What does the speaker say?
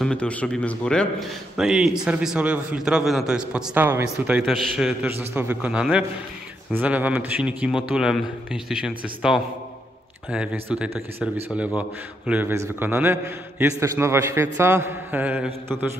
My to już robimy z góry. No i serwis olejowo-filtrowy, no to jest podstawa, więc tutaj też został wykonany. Zalewamy te silniki Motulem 5100, więc tutaj taki serwis olejowy jest wykonany. Jest też nowa świeca, to też